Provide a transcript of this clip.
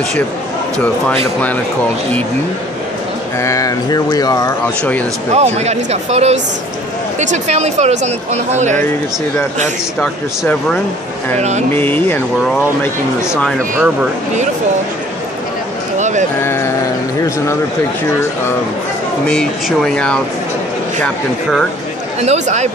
Ship to find a planet called Eden. And here we are. I'll show you this picture. Oh my God, he's got photos. They took family photos on the holiday. And there you can see that that's Dr. Severin and me, and we're all making the sign of Herbert. Beautiful. I love it. And here's another picture of me chewing out Captain Kirk. And those eyebrows.